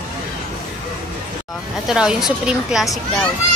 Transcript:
Oh, ito raw, yung Supreme Classic daw.